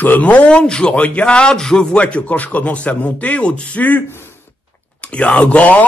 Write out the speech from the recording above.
Je monte, je regarde, je vois que quand je commence à monter, au-dessus, il y a un gars.